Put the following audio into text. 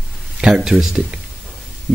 Characteristic.